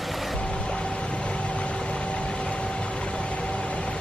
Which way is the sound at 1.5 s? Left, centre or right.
Left.